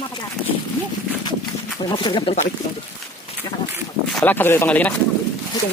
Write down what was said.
Ala khajari tong lagi na.